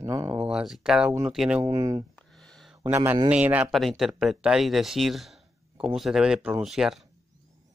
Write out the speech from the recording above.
¿No? O así cada uno tiene una manera para interpretar y decir cómo se debe de pronunciar.